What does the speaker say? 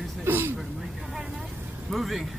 Moving.